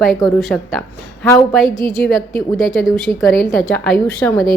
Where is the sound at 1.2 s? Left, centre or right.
Centre.